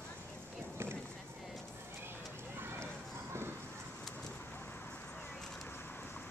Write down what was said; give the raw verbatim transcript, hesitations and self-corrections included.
These beautiful princesses.